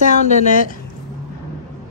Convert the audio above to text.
Sound in it.